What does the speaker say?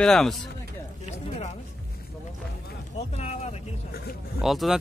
Beramiz. Kelishtirib beramiz. Oltin arabada kelishamiz. Oltidan.